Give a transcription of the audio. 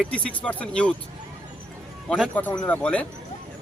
86% youth, অনেক কথা ওনারা বলে।